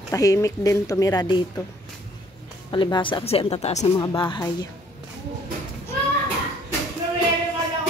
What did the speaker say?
Tahimik din tumira dito. Palibhasa kasi ang tataas ng mga bahay.